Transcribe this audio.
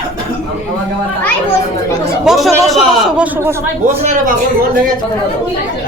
বসো বসো বসো বসো বসো। বস না রে বাবু, বল ভেঙে।